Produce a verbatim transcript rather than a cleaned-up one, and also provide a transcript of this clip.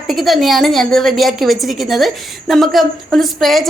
കട്ടിക്ക് തന്നെയാണ് ഞാനിത് റെഡിയാക്കി വെച്ചിരിക്കുന്നത്. നമുക്ക് ഒന്ന് സ്പ്രേ.